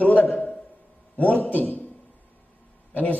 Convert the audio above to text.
Through that Murti, when you